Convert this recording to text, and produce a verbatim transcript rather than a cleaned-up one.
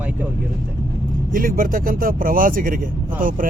ಮಾಹಿತಿ ಅವ್ರಿಗಿರುತ್ತೆ. ಇಲ್ಲಿಗೆ ಬರ್ತಕ್ಕಂಥ ಪ್ರವಾಸಿಗರಿಗೆ ಅಥವಾ.